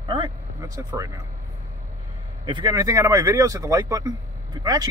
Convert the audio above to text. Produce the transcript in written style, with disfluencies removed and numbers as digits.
All right, that's it for right now. If you got anything out of my videos, hit the like button. Actually,